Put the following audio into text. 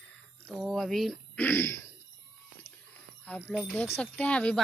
तो अभी आप लोग देख सकते हैं अभी।